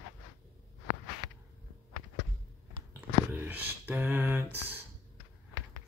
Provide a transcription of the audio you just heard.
Go to their stats.